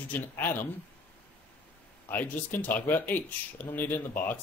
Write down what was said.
Hydrogen atom, I just can talk about H. I don't need it in the box.